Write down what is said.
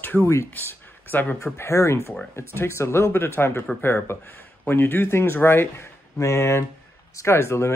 2 weeks because I've been preparing for it. It takes a little bit of time to prepare, but when you do things right, man, sky's the limit.